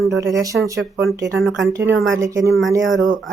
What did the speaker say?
ಒಂದು ರಿಲೇಷನ್ಶಿಪ್ ಉಂಟು, ಇದನ್ನು ಕಂಟಿನ್ಯೂ ಮಾಡಲಿಕ್ಕೆ ನಿಮ್ಮ ಮನೆಯವರು.